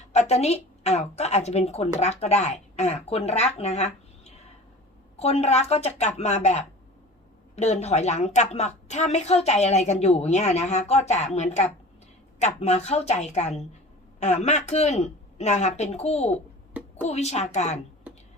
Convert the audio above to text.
ปัตตานีอ้าวก็อาจจะเป็นคนรักก็ได้ คนรักนะคะ คนรักก็จะกลับมาแบบ เดินถอยหลังกลับมาถ้าไม่เข้าใจอะไรกันอยู่เนี่ยนะคะ ก็จะเหมือนกับ กลับมาเข้าใจกัน มากขึ้นนะคะเป็นคู่วิชาการ